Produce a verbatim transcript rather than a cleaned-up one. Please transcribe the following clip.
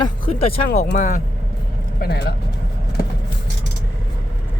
ขึ้นตาช่างออกมา ไปไหนแล้ว